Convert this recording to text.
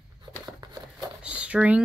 String.